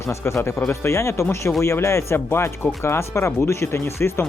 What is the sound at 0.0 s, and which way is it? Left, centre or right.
Speech, left.